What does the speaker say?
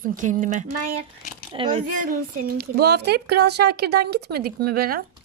Kendime. Ben yap. Evet. Bozuyorum seninkileri. Bu hafta hep Kral Şakir'den gitmedik mi Beren?